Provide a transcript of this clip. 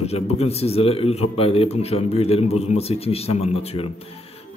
Bugün sizlere ölü toprağıyla yapılmış olan büyülerin bozulması için işlem anlatıyorum.